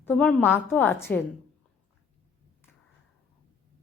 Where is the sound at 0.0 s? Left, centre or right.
Centre.